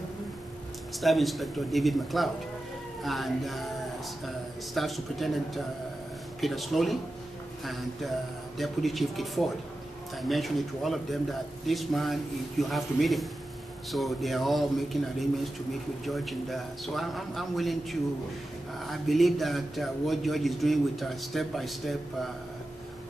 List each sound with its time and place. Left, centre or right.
1.0 s speech: centre
4.7 s speech: centre
8.5 s speech: centre
18.8 s speech: centre